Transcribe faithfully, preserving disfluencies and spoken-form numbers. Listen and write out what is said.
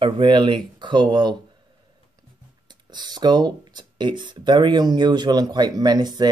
A really cool sculpt. It's very unusual and quite menacing.